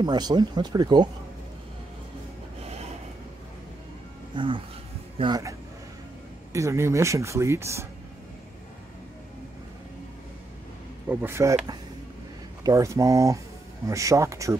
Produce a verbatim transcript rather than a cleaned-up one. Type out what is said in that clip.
Wrestling. That's pretty cool. Oh, got these are new mission fleets. Boba Fett, Darth Maul, and a Shock Trooper.